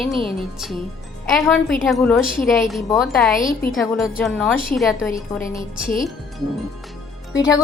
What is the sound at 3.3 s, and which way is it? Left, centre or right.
Speech, left.